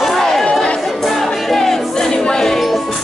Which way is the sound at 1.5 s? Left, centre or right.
Centre.